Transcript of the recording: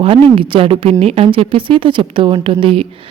Warning ఇచ్చాడు పిన్ని అని చెప్పి సీత చెప్తూ ఉంటుంది.